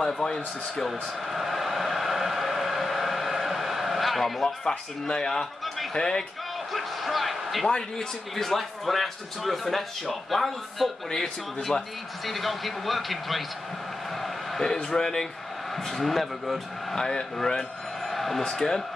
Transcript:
Clairvoyancy skills. Oh, I'm a lot faster than they are. Haig. Why did he hit it with his left when I asked him to do a finesse shot? Why the fuck would he hit it with his left? Need to see the goalkeeper working, please. It is raining, which is never good. I hate the rain on this game.